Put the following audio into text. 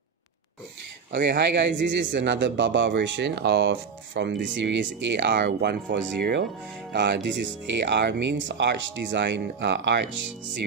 Okay, hi guys, this is another Baba version of from the series AR140. This is AR means Arch Design, Arch series.